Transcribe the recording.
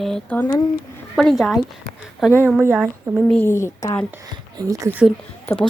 ตอนนั้นไม่ได้ย้าย ตอนนี้ยังไม่ย้ายยังไม่มีเหตุการณ์อย่างนี้เกิดขึ้นแต่พอ